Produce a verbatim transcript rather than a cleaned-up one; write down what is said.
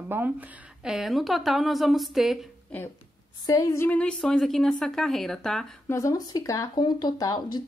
Bom? É, no total, nós vamos ter é, seis diminuições aqui nessa carreira, tá? Nós vamos ficar com um total de